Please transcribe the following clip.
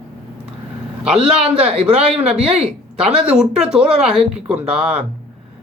அல்லாஹ் அந்த இப்ராஹிம் நபியை தனது உற்ற தோழராக ஆக்கிக் கொண்டான்.